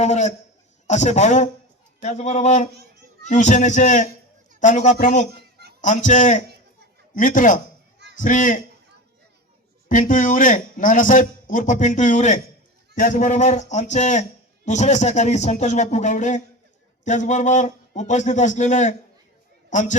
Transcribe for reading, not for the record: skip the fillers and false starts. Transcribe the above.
आहेत असे भाऊ, त्याचबरोबर शिवसेनेचे तालुका प्रमुख आमचे मित्र श्री पिंटू युवरे, नानासाहेब उर्फ पिंटू युवरे, त्याचबरोबर आमचे दुसरे सहकारी संतोष बापू गावडे, त्याचबरोबर उपस्थित असलेले आमचे.